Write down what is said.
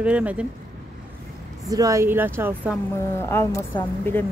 Veremedim. Zirai ilaç alsam mı almasam mı bilemiyorum.